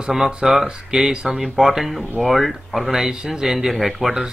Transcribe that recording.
समक्ष केही some important world organizations and their headquarters।